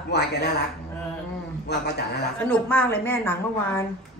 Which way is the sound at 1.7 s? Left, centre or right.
Left.